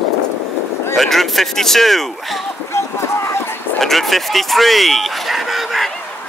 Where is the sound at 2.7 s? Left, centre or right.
Left.